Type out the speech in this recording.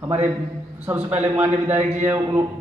हमारे सबसे पहले माननीय विधायक जी हैं,